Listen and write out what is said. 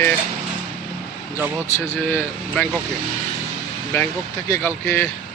যাব হচ্ছে যে ব্যাংককে। ব্যাংকক থেকে কালকে।